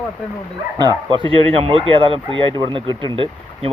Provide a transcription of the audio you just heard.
ആ കുറച്ച് ചെടി നമ്മൾക്ക് ഏതായാലും ഫ്രീ ആയിട്ട് ഇവിടുന്ന് കിട്ടുന്നുണ്ട്. ഇനി.